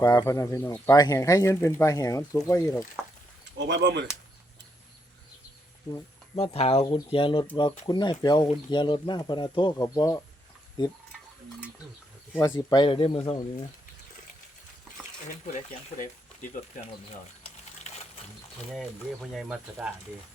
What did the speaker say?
ปลาพะนะพี่น้องปลาแห้งให้ยืนเป็นปลาแห้งมันสุกไว้อยู่หรอก ออกมาบ่มื้อนี้ มาถาเอากุญแจรถว่าคุณนายไปเอากุญแจรถมาพะนะโทรก็บ่ติด ว่าสิไปแล้วเด้มื้อเช้านี้นะ เห็นผู้ใดเสียงผู้ใดติดรถเครื่องรถของเรา พ่อใหญ่เด้พ่อใหญ่มัสดาเด้